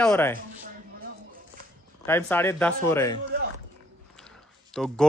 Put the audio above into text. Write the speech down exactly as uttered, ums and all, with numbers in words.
हो रहा है टाइम? साढ़े दस हो रहे हैं। तो गो।